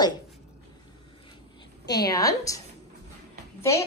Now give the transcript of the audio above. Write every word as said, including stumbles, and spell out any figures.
And they